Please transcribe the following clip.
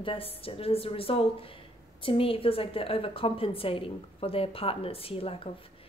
Invested. And as a result, to me, it feels like they're overcompensating for their partners here, lack of